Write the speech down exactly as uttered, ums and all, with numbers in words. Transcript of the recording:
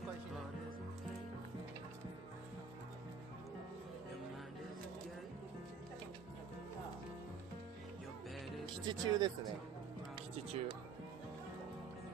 基地中ですね。基地中。